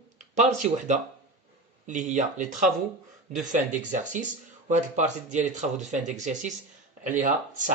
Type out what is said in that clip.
Partie وحده اللي هي les travaux de fin d'exercice، وهاد ال partie ديال les travaux de fin d'exercice عليها.